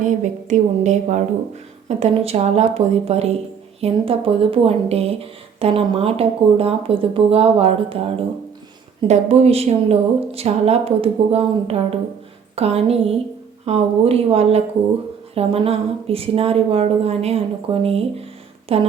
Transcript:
అనే వ్యక్తి ఉండేవాడు. అతను చాలా పొదుపరి. ఎంత పొదుపు అంటే తన మాట కూడా పొదుపుగా వాడుతాడు. డబ్బు విషయంలో చాలా పొదుపుగా ఉంటాడు. కానీ ఆ ఊరి వాళ్ళకు రమణ పిసినారివాడుగానే అనుకొని తన.